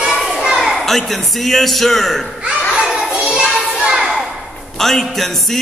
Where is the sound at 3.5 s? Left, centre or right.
Centre.